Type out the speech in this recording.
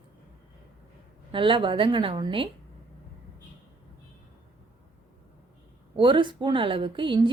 நல்லா வதங்கின உடனே ஒரு ஸ்பூன் அளவுக்கு இஞ்சி.